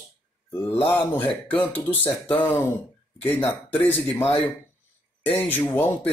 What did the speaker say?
lá no Recanto do Sertão, ok? Na 13 de maio, em João.